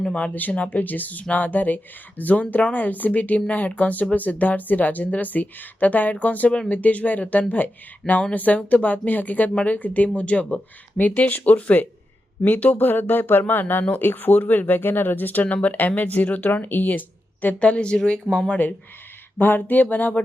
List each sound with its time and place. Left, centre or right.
0.0 s speech: centre
0.3 s speech: left
17.6 s speech: left
18.4 s speech: left